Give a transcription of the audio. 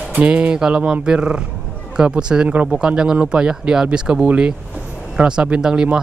Nih kalau mampir ke Food Station Kerobokan jangan lupa ya di Albis Kebuli. Rasa bintang 5,